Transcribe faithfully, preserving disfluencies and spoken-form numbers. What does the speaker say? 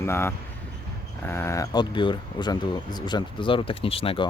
Na e, odbiór urzędu, z Urzędu Dozoru Technicznego.